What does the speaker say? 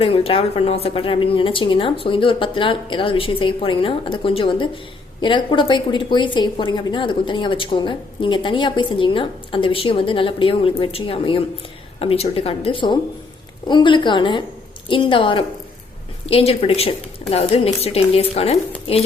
உங்களுக்கு ட்ராவல் பண்ண ஆசைப்படுறேன் அப்படின்னு நினச்சிங்கன்னா, ஸோ இந்த ஒரு 10 நாள் ஏதாவது விஷயம் செய்ய போகிறீங்கன்னா அதை கொஞ்சம் வந்து யாராவது கூட போய் கூட்டிகிட்டு போய் செய்ய போகிறீங்க அப்படின்னா அதை கொஞ்சம் தனியாக வச்சுக்கோங்க. நீங்கள் தனியாக போய் செஞ்சீங்கன்னா அந்த விஷயம் வந்து நல்லபடியாக உங்களுக்கு வெற்றி அமையும் அப்படின்னு சொல்லிட்டு காட்டுது. ஸோ உங்களுக்கான இந்த வாரம் ஏஞ்சல் ப்ரொடிக்ஷன், அதாவது நெக்ஸ்ட் 10 டேஸ்க்கான ஏஞ்சல்.